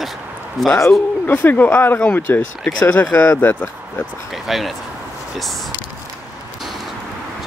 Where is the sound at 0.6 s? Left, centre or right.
Centre.